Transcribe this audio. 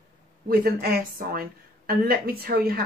with an air sign. And let me tell you how